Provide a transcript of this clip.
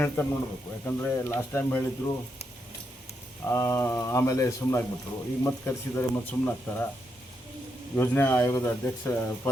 ಹೇಳ್ತಾರೆ ನೋಡಬೇಕು. ಯಾಕಂದರೆ ಲಾಸ್ಟ್ ಟೈಮ್ ಹೇಳಿದರು, ಆಮೇಲೆ ಸುಮ್ಮನಾಗ್ಬಿಟ್ರು. ಈಗ ಮತ್ತೆ ಕರೆಸಿದ್ದಾರೆ, ಮತ್ತೆ ಸುಮ್ಮನೆ ಆಗ್ತಾರೆ. ಯೋಜನೆ ಆಯೋಗದ ಅಧ್ಯಕ್ಷ.